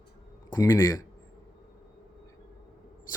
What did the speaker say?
국민의.